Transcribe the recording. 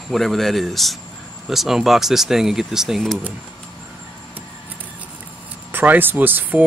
Whatever that is. Let's unbox this thing and get this thing moving. Price was